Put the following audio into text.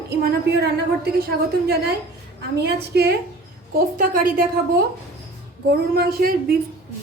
ইমানা প্রিয় রান্নাঘর থেকে স্বাগতম জানাই। আমি আজকে কোফতা কারি দেখাবো, গরুর মাংসের বিফ।